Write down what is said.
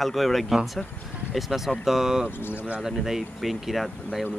खालको एउटा गीत छ। यसमा शब्द हाम्रो आदरणीय दाइ प्रेम किराँत दाइ।